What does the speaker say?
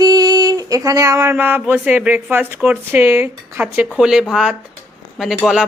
এখানে আমার মা বসে ব্রেকফাস্ট করছে, খাচ্ছে খোলে ভাত, মানে গলা।